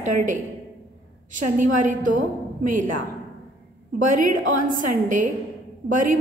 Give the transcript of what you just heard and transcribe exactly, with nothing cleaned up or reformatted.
Saturday. शनिवारी तो मेला. Buried on Sunday. बरी.